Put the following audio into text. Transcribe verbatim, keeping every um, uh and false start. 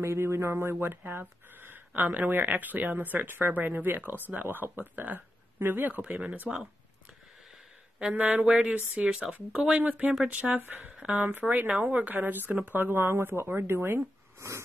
Maybe we normally would have. Um, and we are actually on the search for a brand new vehicle, so that will help with the new vehicle payment as well. And then where do you see yourself going with Pampered Chef? Um, for right now, we're kinda just gonna plug along with what we're doing.